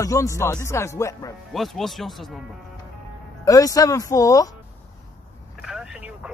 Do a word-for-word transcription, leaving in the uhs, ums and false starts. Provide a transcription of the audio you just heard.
Yonstar, this guy's wet, bro. What's what's Yonstar's number? Oh seven four. The person you